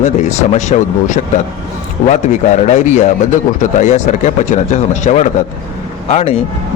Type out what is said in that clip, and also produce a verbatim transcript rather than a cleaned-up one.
मध्ये समस्या उद्भवू शकतात. वातविकार, डायरिया, बद्धकोष्ठता यासारख्या पचनाच्या समस्या वाढतात आणि.